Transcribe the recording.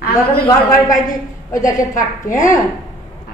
দরকার ঘর বাড়ি পাইছি ওই দেশে থাকবি। হ্যাঁ।